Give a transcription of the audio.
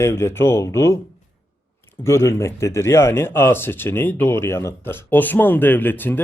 Devleti olduğu görülmektedir. Yani A seçeneği doğru yanıttır. Osmanlı Devleti'nde